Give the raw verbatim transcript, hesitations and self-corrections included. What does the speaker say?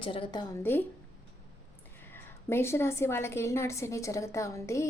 జరుగుతూ ఉంది. మేషరాశి వాళ్ళకి ఏలినాటి శని జరుగుతూ ఉంది.